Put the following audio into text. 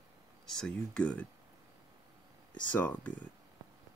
So you good. It's all good.